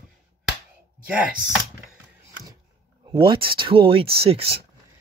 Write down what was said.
Yes! What? 2086.